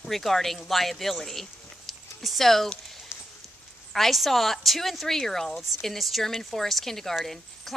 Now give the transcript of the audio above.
Regarding liability. So I saw 2- and 3-year-olds in this German forest kindergarten.